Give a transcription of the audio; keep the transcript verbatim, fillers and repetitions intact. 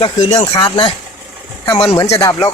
ก็คือเรื่องคลัตช์นะ ถ้ามันเหมือนจะดับเรา